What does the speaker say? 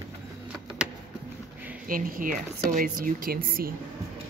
In here, so as you can see.